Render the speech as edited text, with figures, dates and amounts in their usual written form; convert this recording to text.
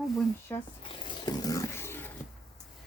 Пробуємо зараз.